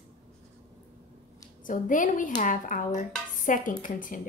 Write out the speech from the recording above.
So then we have our second contender.